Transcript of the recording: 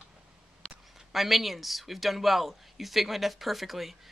My minions, we've done well. You faked my death perfectly.